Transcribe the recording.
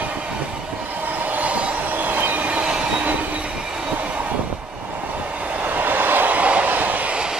(no speech)